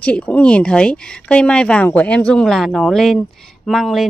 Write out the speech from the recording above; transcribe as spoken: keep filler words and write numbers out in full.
Chị cũng nhìn thấy cây mai vàng của em Dung là nó lên măng lên.